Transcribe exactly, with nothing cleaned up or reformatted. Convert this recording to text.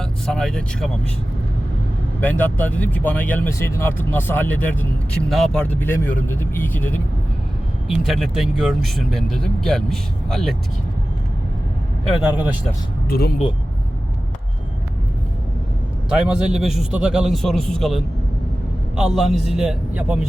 Sanayiden çıkamamış. Ben de hatta dedim ki bana gelmeseydin artık nasıl hallederdin, kim ne yapardı bilemiyorum dedim. İyi ki dedim internetten görmüşsün beni dedim. Gelmiş, hallettik. Evet arkadaşlar, durum bu. Taymaz elli beş ustada kalın, sorunsuz kalın. Allah'ın izniyle yapamayacağım.